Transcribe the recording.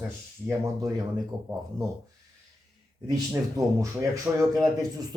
Це ж я Мадор його не копав. Но річ не в тому, що якщо його кидати в цю сторону,